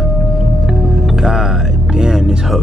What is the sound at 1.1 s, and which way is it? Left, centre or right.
Speech, centre.